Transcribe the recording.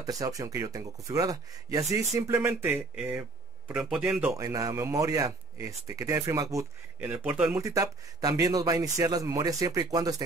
Tercera opción que yo tengo configurada. Y así simplemente poniendo en la memoria que tiene Free McBoot en el puerto del multitap, también nos va a iniciar las memorias siempre y cuando estén.